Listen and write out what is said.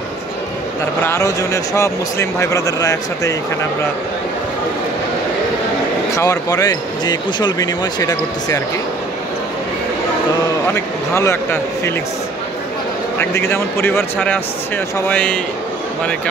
তারপর আরও জনের সব মুসলিম ভাই ব্রাদাররা একসাথে এখানে আমরা খাওয়ার পরে যে কুশল বিনিময় সেটা করতেছি আর কি। তো অনেক ভালো একটা ফিলিংস। একদিকে যেমন পরিবার ছাড়ে আসছে সবাই, মানে।